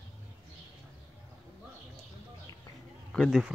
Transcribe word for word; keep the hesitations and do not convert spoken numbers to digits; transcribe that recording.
Cât de